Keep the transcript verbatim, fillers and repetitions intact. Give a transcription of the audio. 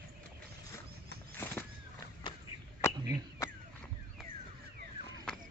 Ayan.